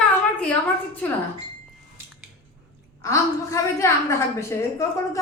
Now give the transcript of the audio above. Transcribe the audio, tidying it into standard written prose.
আমার কি, আমার কিচ্ছু না। আম খাবে যে আমরা হাঁকবে সে।